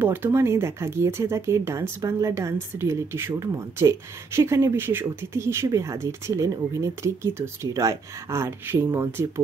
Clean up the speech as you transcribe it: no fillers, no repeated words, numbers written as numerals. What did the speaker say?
বর্তমানে দেখা গিয়েছে তাকে dance Bangla dance reality শোর মঞ্চে। সেখানে বিশেষ অতিথি হিসেবে হাজির ছিলেন অভিনেত্রী গীতশ্রী রয়। আর সেই মঞ্চে।